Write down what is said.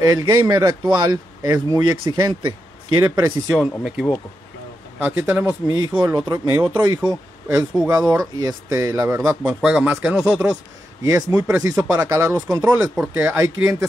El gamer actual es muy exigente, quiere precisión, ¿o me equivoco? Claro, también. Aquí tenemos mi hijo, mi otro hijo es jugador y la verdad, bueno, juega más que nosotros y es muy preciso para calar los controles porque hay clientes.